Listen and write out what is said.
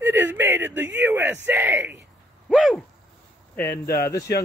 It is made in the USA! Woo! And this young